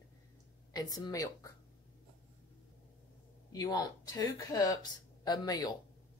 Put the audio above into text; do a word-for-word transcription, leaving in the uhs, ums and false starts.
and some milk. You want two cups of meal.